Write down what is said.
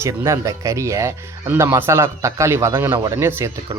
வச்சிருந்த அந்த கறியை அந்த மசாலா தக்காளி வதங்கின உடனே சேர்த்துக்கணும்.